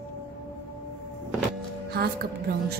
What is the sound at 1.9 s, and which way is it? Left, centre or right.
Speech, right.